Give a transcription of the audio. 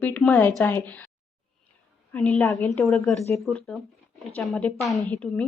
पीठ मळायचं आहे आणि लागेल तेवढं गरजेपुरतं त्याच्यामध्ये पाणीही तुम्ही.